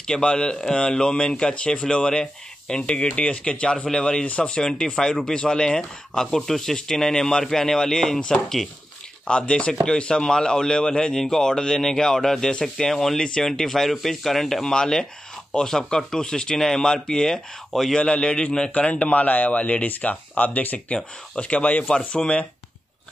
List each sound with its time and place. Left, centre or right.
0.0 s speech: left
9.2 s speech: left
13.5 s speech: centre
14.6 s speech: centre
17.9 s speech: left
18.7 s speech: left
19.2 s speech: left
21.9 s speech: left